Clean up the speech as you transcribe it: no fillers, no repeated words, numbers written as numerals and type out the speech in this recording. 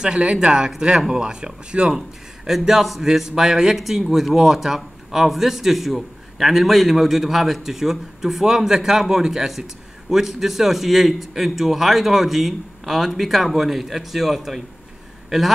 يصيح له indirect، غير مباشر. شلون؟ It does this by reacting with water of this tissue، يعني المي اللي موجود بهذا ال tissue، to form the carbonic acid which dissociate into hydrogen and bicarbonate HCO3.